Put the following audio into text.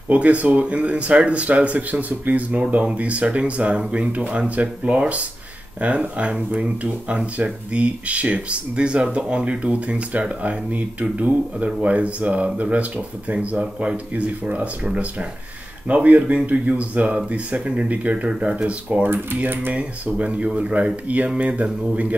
Okay, so inside the style section, so please note down these settings. I am going to uncheck plots and I am going to uncheck the shapes. These are the only two things that I need to do. Otherwise, the rest of the things are quite easy for us to understand. Now we are going to use the second indicator that is called EMA. So when you will write EMA, then moving